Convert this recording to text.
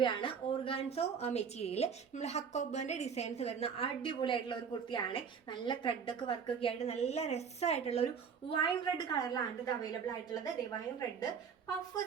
ആണ്. ഓർഗാൻസോ മെറ്റീരിയൽ നമ്മൾ ഹക്കോബന്റെ ഡിസൈൻസ് വരുന്ന അടിപൊളിയായിട്ടുള്ള ഒരു കുർത്തിയാണ്. നല്ല ത്രെഡൊക്കെ വർക്കൊക്കെ ആയിട്ട് നല്ല രസമായിട്ടുള്ള ഒരു വൈൻ റെഡ് കളറിലാണ് ഇത് അവൈലബിൾ ആയിട്ടുള്ളത്. Wine red puff.